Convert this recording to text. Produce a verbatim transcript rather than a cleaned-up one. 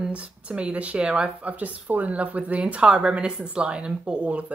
To me this year, I've, I've just fallen in love with the entire Reminiscence line and bought all of them.